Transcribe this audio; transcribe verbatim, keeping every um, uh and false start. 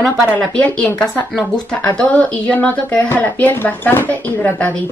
Bueno para la piel y en casa nos gusta a todos y yo noto que deja la piel bastante hidratadita.